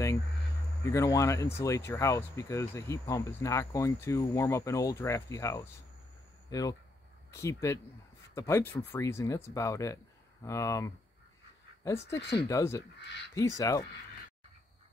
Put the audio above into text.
You're going to want to insulate your house because a heat pump is not going to warm up an old drafty house. It'll keep the pipes from freezing. That's about it. That sticks and does it. Peace out.